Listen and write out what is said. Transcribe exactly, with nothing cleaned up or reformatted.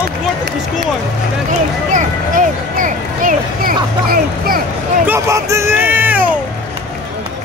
Wordt er gescoord. Kom op de Leeuw!